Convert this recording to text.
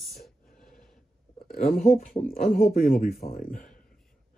And I'm hoping it'll be fine.